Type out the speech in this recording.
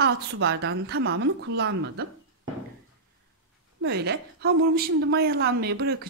6 su bardağının tamamını kullanmadım. Böyle hamurumu şimdi mayalanmaya bırakacağım.